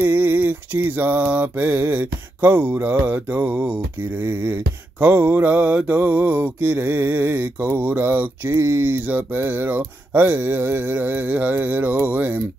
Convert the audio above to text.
Chizape kora do kire kora do kire kora chiza pero hey hey hey.